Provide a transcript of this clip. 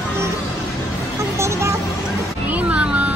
Hey, Mama.